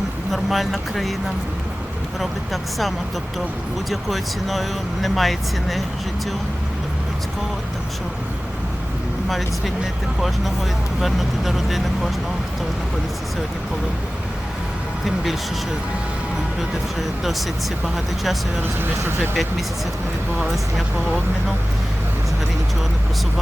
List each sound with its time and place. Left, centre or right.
0.3 s speech: centre
2.5 s speech: centre
9.3 s speech: centre
15.0 s speech: centre
16.6 s speech: centre
18.6 s speech: right